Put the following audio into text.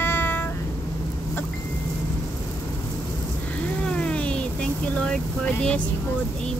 Hi, thank you, Lord, for this food. Amen.